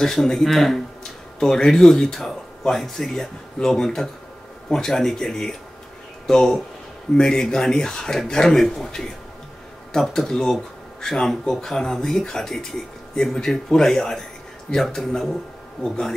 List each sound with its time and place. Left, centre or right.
0.0 s speech: centre